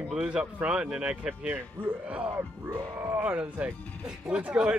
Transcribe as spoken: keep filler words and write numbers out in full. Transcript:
Blues up front, and then I kept hearing, rah, rah, and I was like, what's going